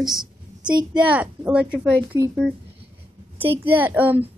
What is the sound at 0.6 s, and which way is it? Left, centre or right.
Speech, centre.